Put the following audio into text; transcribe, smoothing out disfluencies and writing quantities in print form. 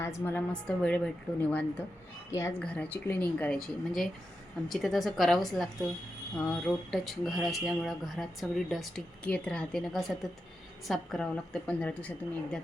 आज मला मस्त वेळ भेटलो निवांत की आज घराची क्लिनिंग करायची. म्हणजे आमची तर तसं करावंच लागतं. रोड टच घर असल्यामुळं घरात सगळी डस्ट इतकी येत राहते ना का सतत साफ करावं लागतं 15 दिवसातून एकदा.